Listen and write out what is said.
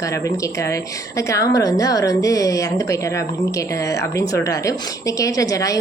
அப்படின்னு கேட்குறாரு. அதுக்கு ராமர் வந்து அவர் வந்து இறந்து போயிட்டாரு அப்படின்னு சொல்கிறாரு. இதை கேட்ட ஜடாயு.